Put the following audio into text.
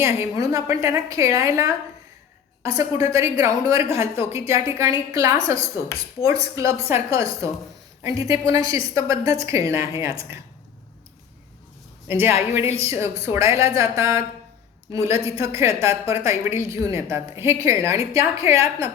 आहे म्हणून आपण त्यांना खेळायला असं कुठंतरी ग्राउंडवर घालतो की त्या ठिकाणी क्लास असतो, स्पोर्ट्स क्लबसारखं असतो आणि तिथे पुन्हा शिस्तबद्धच खेळणं आहे आजकाल. म्हणजे आईवडील सोडायला जातात, मुलं तिथं खेळतात, परत आईवडील घेऊन येतात, हे खेळणं. आणि त्या खेळातनं.